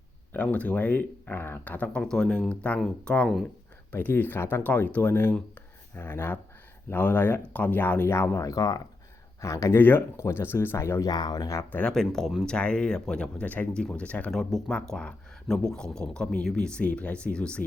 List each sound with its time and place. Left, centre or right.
0.3 s speech: left
1.9 s speech: centre
3.9 s speech: left
8.1 s speech: left
8.4 s speech: left
9.4 s speech: left
9.7 s speech: left
10.2 s speech: left
11.0 s speech: left
11.9 s speech: centre
14.3 s speech: centre
14.7 s speech: centre